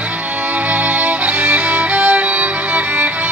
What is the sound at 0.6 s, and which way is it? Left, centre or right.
Music, right.